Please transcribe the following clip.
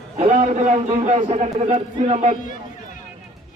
হেলাল বেলাল দুই ভাই, সেখান থেকে জার্সি নাম্বার।